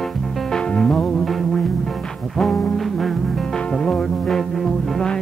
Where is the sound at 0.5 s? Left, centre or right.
Centre.